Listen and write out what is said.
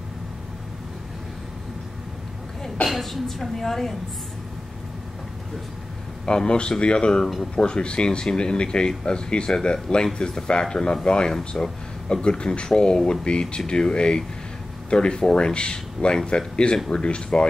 Okay, questions from the audience? Most of the other reports we've seen seem to indicate, as he said, that length is the factor, not volume. So a good control would be to do a 34-inch length that isn't reduced volume.